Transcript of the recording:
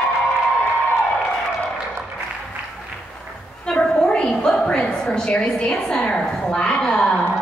Number 40, Footprints from Sherry's Dance Center, Platinum.